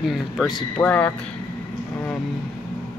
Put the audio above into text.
Versus Brock.